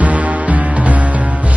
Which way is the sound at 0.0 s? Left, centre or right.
Right.